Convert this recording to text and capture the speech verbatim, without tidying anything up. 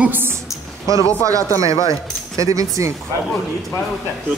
Nossa. Mano, eu vou pagar também, vai. cento e vinte e cinco. Vai bonito, vai, Teco.